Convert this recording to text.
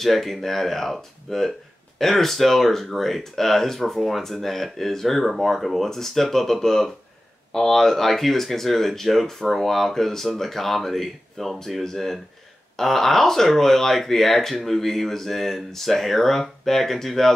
Checking that out. But Interstellar is great. His performance in that is very remarkable. It's a step up above a lot. Like, he was considered a joke for a while because of some of the comedy films he was in. I also really like the action movie he was in, Sahara, back in 2000.